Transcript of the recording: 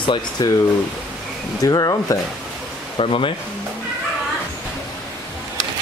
Likes to do her own thing. Right, Mommy?